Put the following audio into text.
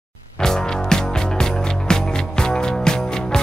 (no speech)